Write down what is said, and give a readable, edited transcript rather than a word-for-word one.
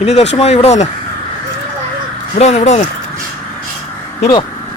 ഇനി ദർശമായി ഇവിടെ വന്നേ, ഇവിടെ വന്നേ, ഇവിടെ വന്നേ, ഇങ്ങോട്ട് വാ.